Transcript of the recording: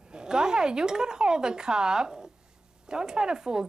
Go ahead, you could hold the cup. Don't try to fool.